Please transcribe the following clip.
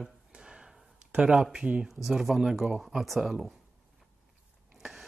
terapii zerwanego ACL-u.